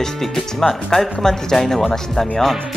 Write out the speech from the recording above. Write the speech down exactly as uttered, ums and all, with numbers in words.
수도 있겠지만 깔끔한 디자인을 원하신다면.